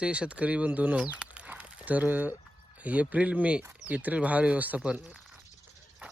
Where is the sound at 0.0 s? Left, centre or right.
Right.